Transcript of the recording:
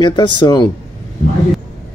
Alimentação.